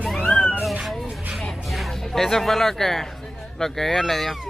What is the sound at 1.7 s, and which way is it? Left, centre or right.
Speech, centre.